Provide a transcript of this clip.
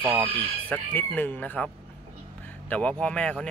ฟอร์มอีกสักนิดนึงนะครับ แต่ว่าพ่อแม่เขาเนี่ย